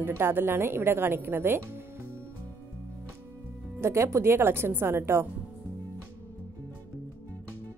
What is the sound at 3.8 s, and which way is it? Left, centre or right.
Speech, right.